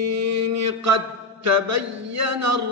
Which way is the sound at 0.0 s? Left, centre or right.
Right.